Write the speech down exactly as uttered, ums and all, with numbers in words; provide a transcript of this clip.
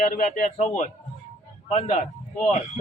તેર રૂપિયા તેર, ચૌદ, પંદર, સોળ.